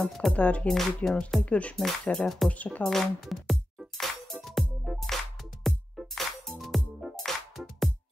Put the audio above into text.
Bu kadar. Yeni videomuzda görüşmek üzere. Hoşça kalın.